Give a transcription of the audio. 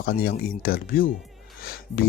Kaniyang interview.